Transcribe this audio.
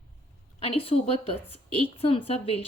आणि सोबतच 1 चमचा वेल.